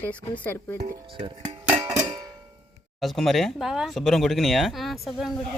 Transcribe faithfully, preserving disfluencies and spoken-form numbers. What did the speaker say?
వేసుకుని సరిపోద్ది. సరే రాజకుమారి, బావా. శుభ్రం ఉడికినాయా? శుభ్రం. ఉడికి.